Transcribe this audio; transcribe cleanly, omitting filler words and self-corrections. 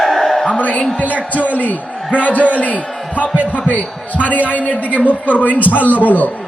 আমরা intellectually, gradually, ধাপে ধাপে সারি আইনের দিকে মুভ করবো ইনশাআল্লাহ বলো।